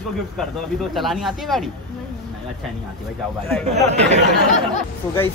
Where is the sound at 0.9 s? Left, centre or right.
Centre.